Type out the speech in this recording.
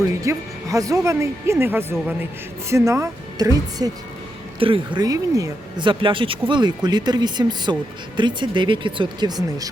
Видів, газований і негазований. Ціна 33 гривні за пляшечку велику, літр 800, 39% знижка.